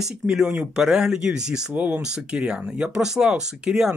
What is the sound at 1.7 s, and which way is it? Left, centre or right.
Speech, right.